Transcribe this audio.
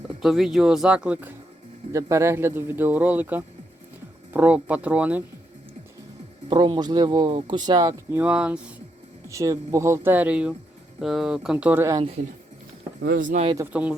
То відео заклик для перегляду відеоролика про патрони, про, можливо, косяк, нюанс чи бухгалтерію контори Енхель. Ви знаєте в тому.